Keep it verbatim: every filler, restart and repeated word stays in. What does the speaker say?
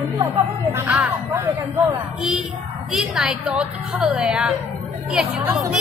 啊，伊忍耐度足好的啊，伊会想讲。